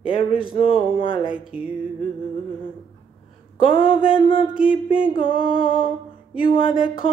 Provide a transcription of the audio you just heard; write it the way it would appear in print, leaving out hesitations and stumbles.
There is no one like you. Covenant keeping God, you are the.